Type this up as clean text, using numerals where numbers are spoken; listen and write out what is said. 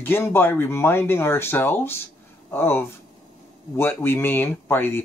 Begin by reminding ourselves of what we mean by the